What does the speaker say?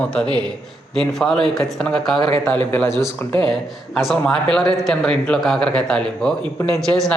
అవుతుంది. దీన్ని ఫాలో అయ్యి ఖచ్చితంగా కాకరకాయ తాలింపు ఇలా చూసుకుంటే అసలు మా పిల్లలే తినరు ఇంట్లో కాకరకాయ తాలింపు. ఇప్పుడు నేను చేసిన.